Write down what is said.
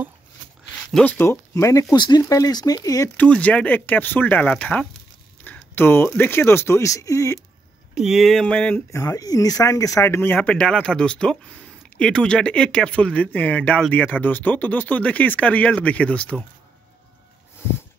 दोस्तों मैंने कुछ दिन पहले इसमें A to Z एक कैप्सूल डाला था। तो देखिए दोस्तों, ये मैंने निशान के साइड में यहाँ पे डाला था दोस्तों, A to Z एक कैप्सूल डाल दिया था दोस्तों। तो दोस्तों देखिए इसका रिजल्ट देखिए दोस्तों।